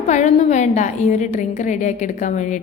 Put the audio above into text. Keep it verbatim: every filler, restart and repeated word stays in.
പഴമൊന്നും വേണ്ട ഈ ഒരു ഡ്രിങ്ക് റെഡിയാക്കി എടുക്കാൻ വേണ്ടിയിട്ട്.